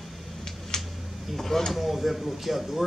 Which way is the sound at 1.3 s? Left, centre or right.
Centre.